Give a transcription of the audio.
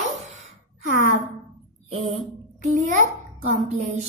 Have a clear complexion.